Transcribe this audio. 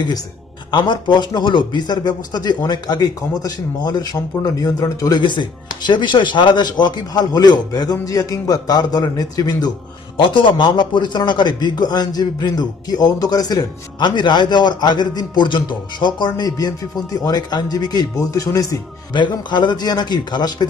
গেছে। আমার প্রশ্ন হলো, বিচার ব্যবস্থা যে অনেক আগেই ক্ষমতাসীন মহলের সম্পূর্ণ নিয়ন্ত্রণে চলে গেছে সে বিষয়ে সারা দেশ ওয়াকিবহাল হলেও বেগম জিয়া কিংবা তার দলের নেতৃবৃন্দ অথবা মামলা পরিচালনাকারী বিজ্ঞ আইনজীবী বৃন্দ কি অন্ধকারে ছিলেন? আমি রায় দেওয়ার আগের দিন পর্যন্ত সকর্ণেই বিএনপিপন্থী অনেক আইনজীবীকেই বলতে শুনেছি বেগম খালেদা জিয়া নাকি খালাস পেতে।